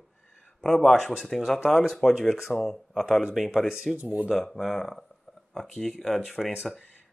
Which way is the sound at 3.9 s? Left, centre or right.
Right.